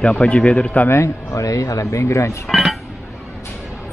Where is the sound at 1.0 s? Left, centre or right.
Left.